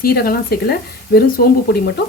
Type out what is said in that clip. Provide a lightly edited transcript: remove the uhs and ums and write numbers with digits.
சீரகம்லாம் சேர்க்கல, வெறும் சோம்பு பொடி மட்டும்.